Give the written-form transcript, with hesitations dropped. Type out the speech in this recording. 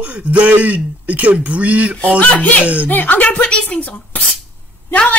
They can breed on men. Hey, I'm gonna put these things on. Now.